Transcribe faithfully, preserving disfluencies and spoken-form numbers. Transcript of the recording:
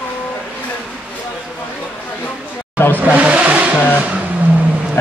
Italská konstrukce.